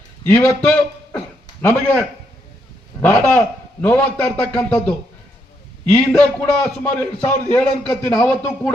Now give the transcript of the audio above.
ಇವತ್ತು ನಮಗೆ ಬಹಳ ನೋವಾಗ್ತಾ ಇರ್ತಕ್ಕಂಥದ್ದು. ಈ ಹಿಂದೆ ಕೂಡ ಸುಮಾರು 2007 ಅನ್ಕತ್ತೀನಿ, ಆವತ್ತು ಕೂಡ.